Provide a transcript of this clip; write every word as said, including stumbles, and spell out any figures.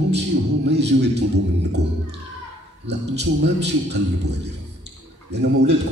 هما يجيو يطلبوا منكم، لا، نتوما مشيو قلبوا عليهم لأنهم ولادكم.